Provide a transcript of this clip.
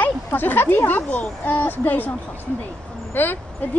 Ze gaat niet dubbel. Deze hand vast, van die. Huh? Die.